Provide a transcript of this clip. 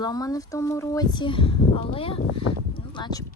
У мене в тому році, але, ну, начебто.